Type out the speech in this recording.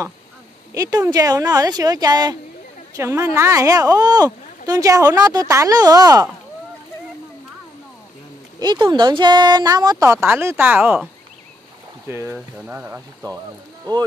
Ib tug ntses hauv no tab sis ua cas tseem mag nab thiab. Tus ntses hauv no tus tav lwj os. Ib tug ntawd ntshe nab muab tom tav lwj tas os.